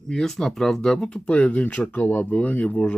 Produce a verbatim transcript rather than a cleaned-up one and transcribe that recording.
Jest naprawdę, bo tu pojedyncze koła były, nie było.